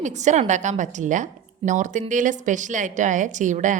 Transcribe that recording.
Mixer ഉണ്ടാക്കാൻ പറ്റില്ല. North ഇന്ത്യയിലെ സ്പെഷ്യൽ ഐറ്റമായ ചീവട.